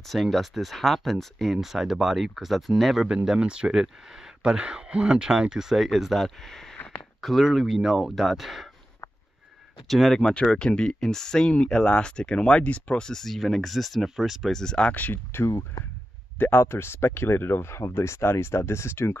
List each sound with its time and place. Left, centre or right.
0.1 s speech: centre
1.6 s speech: centre
3.3 s speech: right
5.8 s speech: centre
6.1 s speech: centre
9.8 s speech: centre
10.5 s speech: left
11.5 s speech: left
12.6 s speech: left
13.0 s speech: centre
14.4 s speech: centre
15.3 s speech: left